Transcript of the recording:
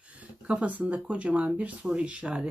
Kafasında kocaman bir soru işareti.